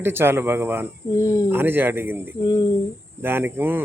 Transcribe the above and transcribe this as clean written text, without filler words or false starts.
చాలు భగవాన్ అని అడిగింది. దానికి.